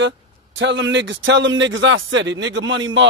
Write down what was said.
Tell them niggas I said it, nigga. Money Mob.